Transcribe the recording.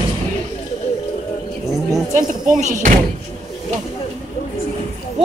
Центр помощи животным.